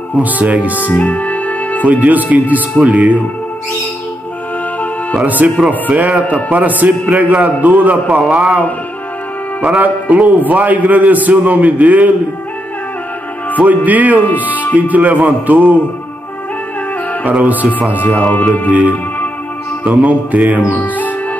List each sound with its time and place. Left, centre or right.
0.2 s a man's voice: right
0.9 s music: left
1.9 s a man's voice: right
5.2 s a man's voice: right
9.8 s a man's voice: right
13.6 s a man's voice: right
14.2 s speech: left
14.7 s a man's voice: right
17.3 s a man's voice: right
17.9 s speech: left
18.4 s music: left
18.7 s a man's voice: right
20.7 s speech: left